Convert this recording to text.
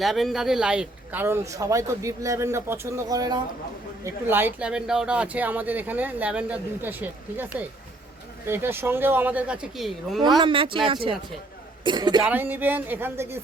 ল্যাভেন্ডারে light, কারণ সবাই তো ডিপ ল্যাভেন্ডার পছন্দ করে না, একটু লাইট ল্যাভেন্ডারটা আছে আমাদের এখানে। ল্যাভেন্ডার দুইটা শেড, ঠিক আছে? তো এটার সঙ্গেও আমাদের কাছে কি ওড়না matching আছে। আছে। তো যারাই নেবেন এখান থেকে।